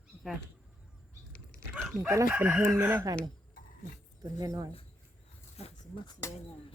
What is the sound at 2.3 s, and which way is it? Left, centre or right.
Chicken, right.